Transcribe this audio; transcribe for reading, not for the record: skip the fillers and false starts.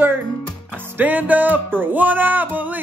Certain I stand up for what I believe.